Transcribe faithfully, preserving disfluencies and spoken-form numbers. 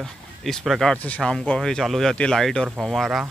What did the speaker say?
इस प्रकार से शाम को ये चालू हो जाती है लाइट और फव्वारा।